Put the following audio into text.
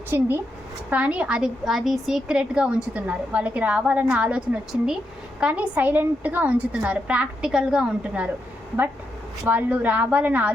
వచ్చింది, కానీ అది సీక్రెట్గా ఉంచుతున్నారు. వాళ్ళకి రావాలన్న ఆలోచన వచ్చింది, కానీ సైలెంట్గా ఉంచుతున్నారు, ప్రాక్టికల్గా ఉంటున్నారు. బట్ వాళ్ళు రావాలన్న.